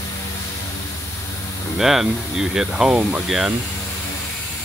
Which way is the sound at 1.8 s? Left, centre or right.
Centre.